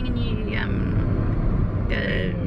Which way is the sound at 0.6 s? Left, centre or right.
Centre.